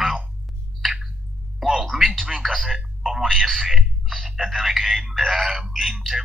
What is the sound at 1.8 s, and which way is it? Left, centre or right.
Speech, centre.